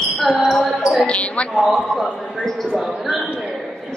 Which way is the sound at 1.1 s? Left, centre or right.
Left.